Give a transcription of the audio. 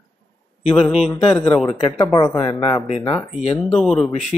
இவர்கள்கிட்ட இருக்கிற ஒரு கெட்ட பழக்கம் என்ன அப்படின்னா, எந்த ஒரு விஷயம்.